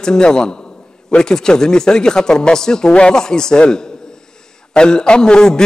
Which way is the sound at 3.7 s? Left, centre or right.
Centre.